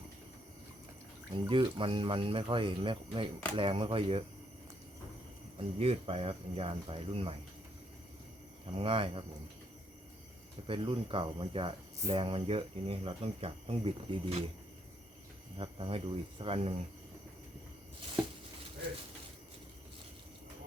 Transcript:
มันยืดมันไม่ค่อยไม่แรงไม่ค่อยเยอะ มันยืดไปครับมันยานไปรุ่นใหม่ ทำง่ายครับผม จะเป็นรุ่นเก่ามันจะแรงมันเยอะทีนี้เราต้องจับต้องบิดดีๆนะครับทำให้ดูอีกสักอันหนึ่ง